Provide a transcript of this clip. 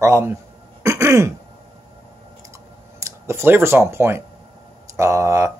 The flavor's on point.